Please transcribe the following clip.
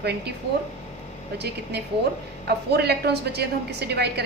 24 बचे कितने, 4। अब 4 इलेक्ट्रॉन्स बचे हैं तो हम किससे डिवाइड करेंगे?